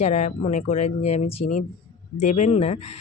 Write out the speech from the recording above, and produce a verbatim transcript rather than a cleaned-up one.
যারা মনে করেন যে আমি চিনি দেবেন না।